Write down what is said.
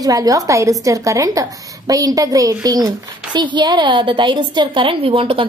Value of thyristor current by integrating. See here the thyristor current we want to